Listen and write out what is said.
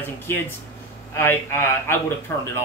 Kids, I would have turned it off.